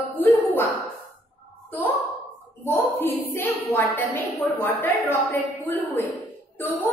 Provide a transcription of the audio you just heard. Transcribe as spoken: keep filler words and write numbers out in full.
Cool हुआ तो वो फिर से वाटर में, वो water droplet cool हुए तो वो।